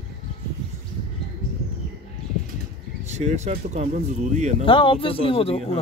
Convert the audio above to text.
छेड़छाड़ तो कामरान ज़रूरी है ना। हाँ, ऑब्वियसली वो तो।